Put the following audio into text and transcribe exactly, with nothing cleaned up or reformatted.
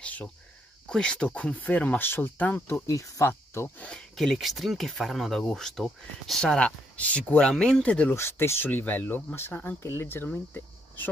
Questo conferma soltanto il fatto che l'Extreme che faranno ad agosto sarà sicuramente dello stesso livello, ma sarà anche leggermente.